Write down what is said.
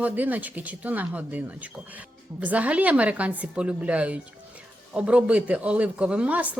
Годиночки чи то на годиночку. Взагалі американці полюбляють обробити оливковим маслом.